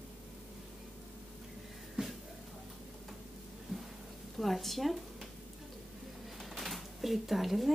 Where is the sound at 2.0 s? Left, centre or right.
Right.